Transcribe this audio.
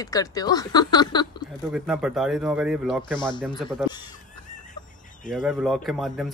करते हो। मैं तो कितना प्रताड़ित हूँ, अगर ये ब्लॉग के माध्यम से पता, ये अगर ब्लॉग के माध्यम।